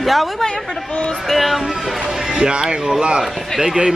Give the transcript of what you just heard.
You all, we waiting for the food still. Yeah, I ain't going to lie. They gave